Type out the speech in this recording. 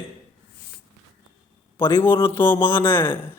பரிபூர்ணத்துவமான.